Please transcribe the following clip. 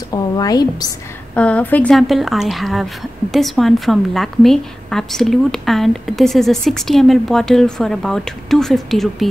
Or wipes. For example, I have this one from Lakme Absolute, and this is a 60 ml bottle for about 250 rupees.